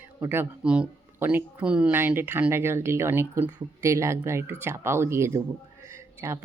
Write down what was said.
ওটা অনেকক্ষণ না ঠান্ডা জল দিলে অনেকক্ষণ ফুটতেই লাগবে, আর একটু চাপাও দিয়ে দেবো। চাপা।